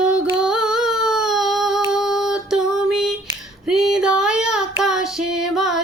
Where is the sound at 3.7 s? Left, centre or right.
Centre.